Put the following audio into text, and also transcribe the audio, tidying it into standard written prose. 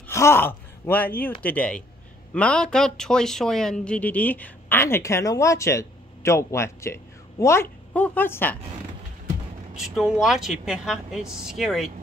Ha! What are you today? Ma got Toy Story and DDD, and I cannot watch it. Don't watch it. What? Who was that? Just don't watch it, perhaps it's scary.